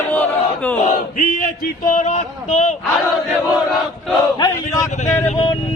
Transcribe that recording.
রক্ত। দিয়েছি তো রক্ত, আরো দেব রক্ত। এই রক্তের বন্যা।